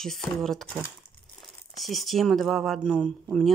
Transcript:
Сыворотка. Система 2 в одном. У меня.